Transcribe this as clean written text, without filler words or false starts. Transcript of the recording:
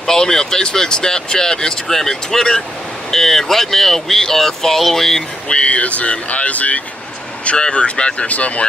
Follow me on Facebook, Snapchat, Instagram, and Twitter. And right now we are following, we as in Isaac, Trevor's back there somewhere.